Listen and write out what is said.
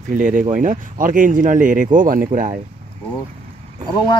Field हेरेको होइन, अर्कै इन्जिनियरले हेरेको हो भन्ने कुरा आयो। हो। अब उहाँ।